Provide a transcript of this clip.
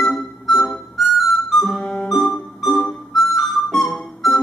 (no speech)